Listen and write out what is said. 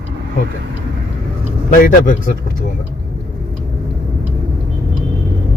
Okay, லைட்டாக break set கொடுத்துக்கோங்க.